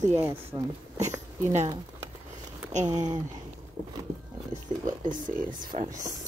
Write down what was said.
Enthusiasm, you know. And let me see what this is first.